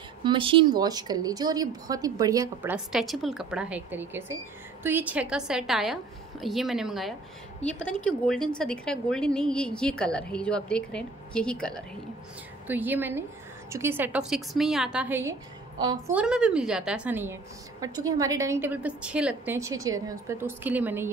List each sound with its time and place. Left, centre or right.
0.2 s a woman's voice: centre
12.6 s a woman's voice: centre
16.2 s a woman's voice: centre